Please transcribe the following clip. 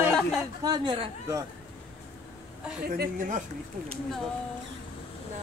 Камера. Да. Это не наши, никто не знает.